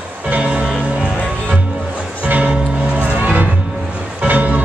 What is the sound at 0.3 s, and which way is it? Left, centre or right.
Music, right.